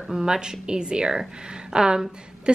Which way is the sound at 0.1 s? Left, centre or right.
Centre.